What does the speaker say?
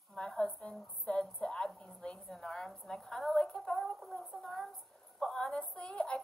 My husband said to add these legs and arms, and I kind of like it better with the legs and arms. But honestly, I